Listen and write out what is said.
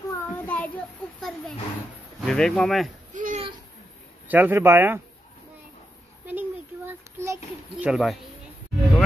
जो ऊपर गए। विवेक मामा है। चल फिर बाय। हाँ। मैंने चल बाय। तो।